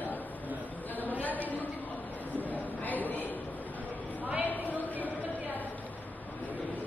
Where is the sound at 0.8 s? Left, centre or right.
Left.